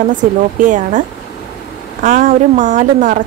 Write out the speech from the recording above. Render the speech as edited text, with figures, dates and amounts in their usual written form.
സിലോപ്പിയയാണ്. ആ ഒരു മാല്.